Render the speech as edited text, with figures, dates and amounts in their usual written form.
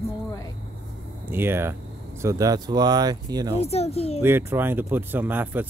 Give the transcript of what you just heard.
More, right? Yeah. So that's why, you know, They're so cute. We are trying to put some efforts.